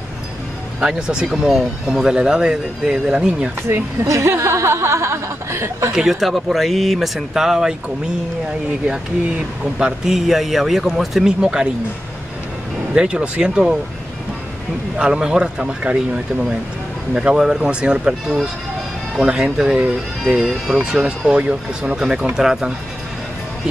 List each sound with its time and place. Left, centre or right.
0.8 s speech: centre
3.6 s speech: right
4.1 s speech: right
5.9 s a man's voice: centre
9.8 s a man's voice: centre
12.9 s speech: centre
15.0 s speech: centre